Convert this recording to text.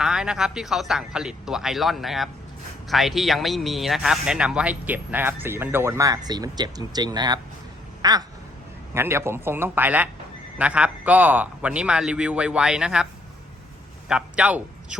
ท้ายนะครับที่เขาสั่งผลิตตัว Iron นะครับ ใครที่ยังไม่มีนะครับ แนะนำว่าให้เก็บนะครับ สีมันโดนมาก สีมันเจ็บจริง ๆ นะครับ อ้าว งั้นเดี๋ยวผมคงต้องไปแล้ว นะครับ ก็วันนี้มารีวิวไวๆนะครับ กับเจ้า